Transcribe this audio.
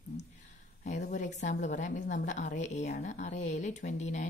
അതായത് ഒരു എക്സാമ്പിൾ പറയാം. ഇത് നമ്മുടെ അറേ എ ആണ്. അറേ എയിൽ 29.